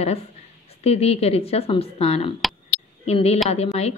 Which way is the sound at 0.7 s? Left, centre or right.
Left.